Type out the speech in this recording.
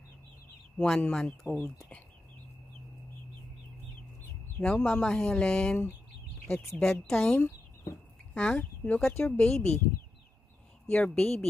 1 month old. Hello, Mama Helen. It's bedtime. Huh? Look at your baby. Your baby.